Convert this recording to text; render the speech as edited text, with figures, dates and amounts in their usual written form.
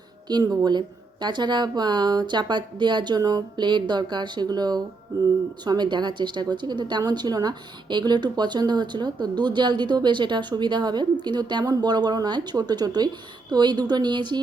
কিনবো বলে। তাছাড়া চাপা দেওয়ার জন্য প্লেট দরকার, সেগুলো সমেত দেখার চেষ্টা করছি, কিন্তু তেমন ছিল না। এগুলো একটু পছন্দ হচ্ছিলো। তো দুধ জাল দিতেও বেশ এটা সুবিধা হবে, কিন্তু তেমন বড় বড় নয়, ছোটো ছোটোই। তো ওই দুটো নিয়েছি।